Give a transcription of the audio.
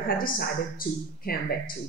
Had decided to come back to